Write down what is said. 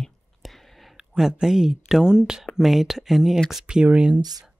Where they don't made any experience.